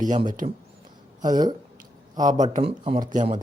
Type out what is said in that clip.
പറ്റും. അത് ആ ബട്ടൺ അമർത്തിയാൽ മതി.